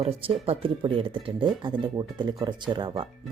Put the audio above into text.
കുറച്ച് പത്തിരിപ്പൊടി എടുത്തിട്ടുണ്ട്. അതിന്റെ കൂട്ടത്തിൽ കുറച്ച് റവ.